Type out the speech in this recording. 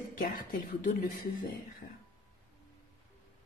Cette carte, elle vous donne le feu vert.